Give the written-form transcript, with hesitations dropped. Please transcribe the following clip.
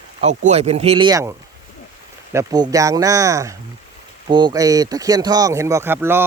เอากล้วยเป็นพี่เลี้ยง แล้วปลูกยางหน้า ปลูกไอ้ตะเคียนทองเห็นบ่ครับล้